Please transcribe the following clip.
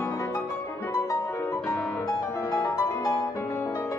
(no speech)